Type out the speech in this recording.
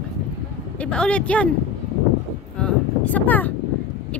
Iba ulit yan. Oh, isa pa.